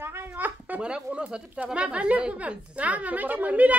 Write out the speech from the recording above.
Mwana unozati tava Mabva pamazuva nekupa. ekupedzisira. Shoko raMwari. Mama.